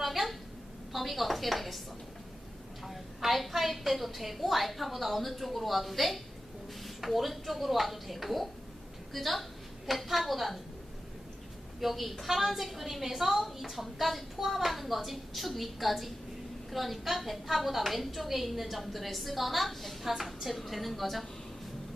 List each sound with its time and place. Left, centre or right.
0.0 s a sound: centre
0.9 s a woman's voice: centre
2.8 s a woman's voice: centre
11.8 s a woman's voice: centre